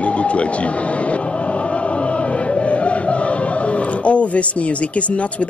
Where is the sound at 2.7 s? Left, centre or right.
Left.